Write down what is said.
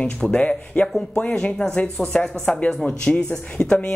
gente puder e acompanhe a gente nas redes sociais para saber as notícias e também.